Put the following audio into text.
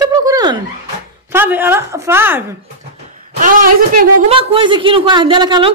Tá procurando? Flávio, a Larissa pegou alguma coisa aqui no quarto dela que ela não